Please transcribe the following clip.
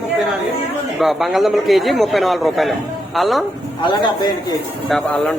బంగాళదుంపలు కేజీ 34 రూపాయలు. అల్లం? అలాగే 70 కేజీ. అల్లం.